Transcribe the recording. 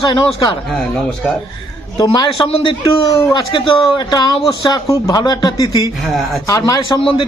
নমস্কার। হ্যাঁ, নমস্কার। তো মায়ের সম্বন্ধে একটু, আজকে তো একটা অমাবস্যা, খুব ভালো একটা তিথি। হ্যাঁ, আর মায়ের সম্বন্ধে।